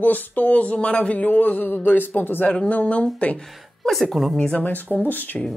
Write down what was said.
Gostoso, maravilhoso do 2.0. Não, não tem. Mas economiza mais combustível.